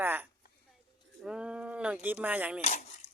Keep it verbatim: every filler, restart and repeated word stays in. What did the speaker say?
อืมน้องกิฟมาอย่างนี้?